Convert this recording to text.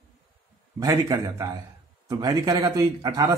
Vary कर जाता है। तो वैरी करेगा तो 18।